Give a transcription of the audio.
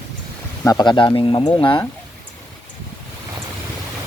Napakadaming mamunga.